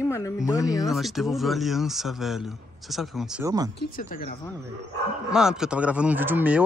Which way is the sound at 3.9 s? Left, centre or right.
Left.